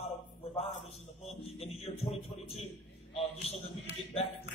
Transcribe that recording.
Of revivals in the month, in the year 2022, just so that we can get back into